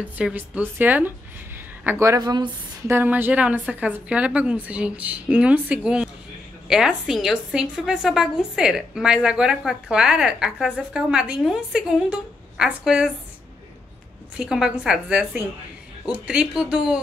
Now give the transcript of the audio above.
De serviço do Luciano. Agora vamos dar uma geral nessa casa, porque olha a bagunça, gente. Em um segundo. É assim, eu sempre fui pessoa bagunceira, mas agora com a Clara, a casa fica arrumada em um segundo, as coisas ficam bagunçadas. É assim, o triplo.